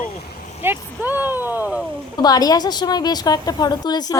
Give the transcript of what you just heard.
Let's go. বাড়ি আসার সময় বেশ কয়েকটা ফটো তুলেছিলাম।